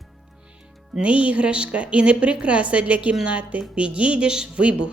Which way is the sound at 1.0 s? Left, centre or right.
Right.